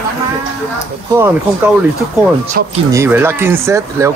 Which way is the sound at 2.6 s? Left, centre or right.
Right.